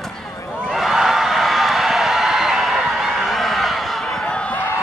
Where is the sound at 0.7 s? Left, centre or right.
Centre.